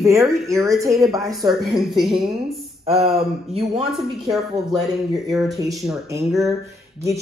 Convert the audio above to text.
Very irritated by certain things. You want to be careful of letting your irritation or anger get